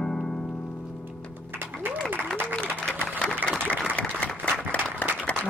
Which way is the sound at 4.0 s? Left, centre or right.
Left.